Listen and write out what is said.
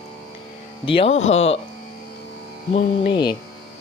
เดี๋ยวเหอะ มึงนี่